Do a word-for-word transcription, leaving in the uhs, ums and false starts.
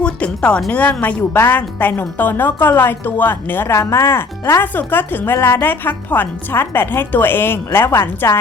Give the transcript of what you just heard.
พูดถึงต่อเนื่องมาอยู่บ้าง แต่หนุ่มโตโน่ก็ลอยตัวเหนือดราม่าล่าสุดก็ถึงเวลาได้พักผ่อนชาร์จแบตให้ตัวเองและหวานใจ